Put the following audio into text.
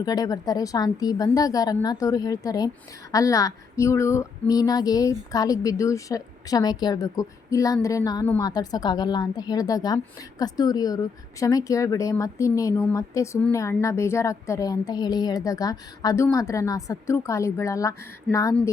ಹೊರಗಡೆ ಬರ್ತಾರೆ. ಶಾಂತಿ ಬಂದಾಗ ರಂಗನಾಥ್ ಅವರು ಹೇಳ್ತಾರೆ, ಅಲ್ಲ ಇವಳು ಮೀನಾಗೆ ಕಾಲಿಗೆ ಬಿದ್ದು ಕ್ಷಮೆ ಕೇಳಬೇಕು, ಇಲ್ಲಾಂದರೆ ನಾನು ಮಾತಾಡ್ಸೋಕ್ಕಾಗಲ್ಲ ಅಂತ ಹೇಳಿದಾಗ ಕಸ್ತೂರಿಯವರು ಕ್ಷಮೆ ಕೇಳಿಬಿಡೆ, ಮತ್ತಿನ್ನೇನು, ಮತ್ತೆ ಸುಮ್ಮನೆ ಅಣ್ಣ ಬೇಜಾರಾಗ್ತಾರೆ ಅಂತ ಹೇಳಿ ಹೇಳಿದಾಗ, ಅದು ಮಾತ್ರ ನಾ ಸತ್ರೂ ಕಾಲಿಗೆ ಬೀಳಲ್ಲ, ನಾನು.